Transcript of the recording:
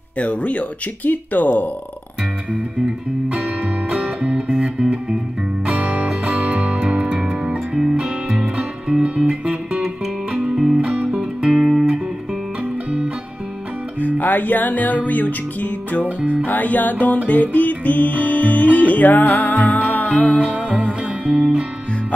El río Chiquito. Allá en el río Chiquito, allá donde vivía.